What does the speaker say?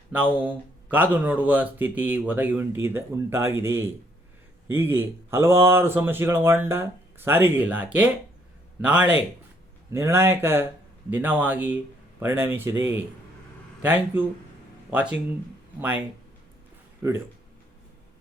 ನಾವು ಕಾದು ನೋಡುವ ಸ್ಥಿತಿ ಒದಗಿ ಉಂಟಾಗಿದೆ. ಹೀಗೆ ಹಲವಾರು ಸಮಸ್ಯೆಗಳ ಸಾರಿಗೆ ಇಲಾಖೆ ನಾಳೆ ನಿರ್ಣಾಯಕ ದಿನವಾಗಿ ಪರಿಣಮಿಸಿದೆ. Thank you watching my video.